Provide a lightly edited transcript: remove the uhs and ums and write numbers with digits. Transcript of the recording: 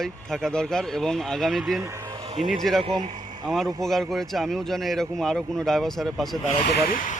থাকা দরকার এবং আগামী দিন ইনি যেরকম আমার উপকার করেছে, আমিও যেন এরকম আরও কোনো ড্রাইভার স্যারের পাশে দাঁড়াতে পারি।